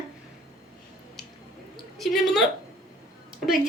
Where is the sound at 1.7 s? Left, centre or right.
Centre.